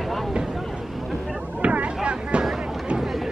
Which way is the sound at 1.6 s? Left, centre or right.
Right.